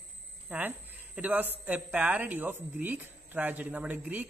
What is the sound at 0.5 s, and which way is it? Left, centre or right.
Speech, right.